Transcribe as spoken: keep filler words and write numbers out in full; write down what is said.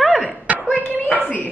Have it. Quick and easy.